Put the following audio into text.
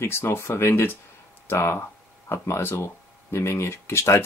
Noch verwendet. Da hat man also eine Menge Gestaltungsspielraum.